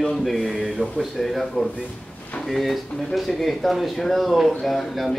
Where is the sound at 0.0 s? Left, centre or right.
Centre.